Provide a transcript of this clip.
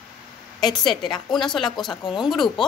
etcétera. Una sola cosa con un grupo.